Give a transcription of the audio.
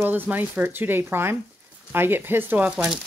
All this money for 2-day Prime. I get pissed off when